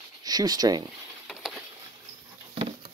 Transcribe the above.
Shoestring.